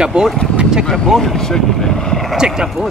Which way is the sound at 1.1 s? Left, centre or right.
Centre.